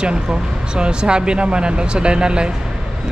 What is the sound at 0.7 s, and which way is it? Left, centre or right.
Speech, right.